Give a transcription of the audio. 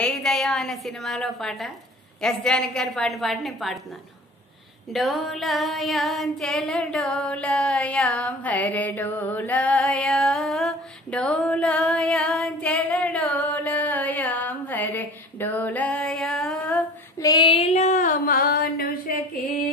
జై దయం అనే సినిమాలో పాట, ఎస్ జానకి గారి పాడిన పాట నేను పాడుతున్నాను. డోలాయాం చల డోలాయాం హర డోలాయా, డోలాయాం చల డోలాయాం హర డోలాయా, లీలా మానుషకి.